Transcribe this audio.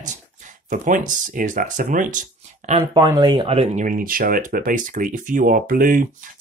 For points is that 7 route. And finally, I don't think you really need to show it, but basically if you are blue,